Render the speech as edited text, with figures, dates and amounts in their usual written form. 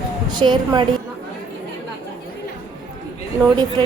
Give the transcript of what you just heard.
Share ಮಾಡಿ. ನೋಡಿ.